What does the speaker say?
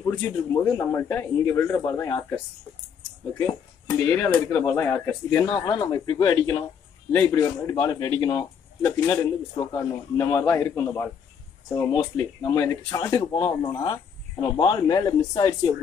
பிடிச்சிட்டு இருக்கும்போது நம்மள்ட்ட இங்கே விழுற பால் தான் யார்கர்ஸ். ஓகே, இந்த ஏரியாவில் இருக்கிற பால் தான் யார்கர்ஸ். இது என்ன ஆகும்னா, நம்ம இப்படி போய் அடிக்கணும், இல்லை இப்படி ஒரு மாதிரி பால் இப்படி அடிக்கணும், இல்லை பின்னாடி இருந்து ஸ்ட்ரோக் ஆடணும், இந்த மாதிரி தான் இருக்கும் இந்த பால். ஸோ மோஸ்ட்லி நம்ம இதுக்கு ஷாட்டுக்கு போனோம் அப்படின்னா நம்ம பால் மேலே மிஸ் ஆயிடுச்சு.